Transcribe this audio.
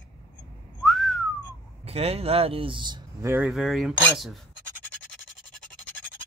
Okay, that is very, very impressive.